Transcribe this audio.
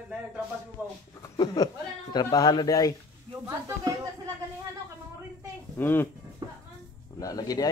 Trabahan na di ay. Bato kayo sila ganihan no kay mga rente. Wala lagi di ay.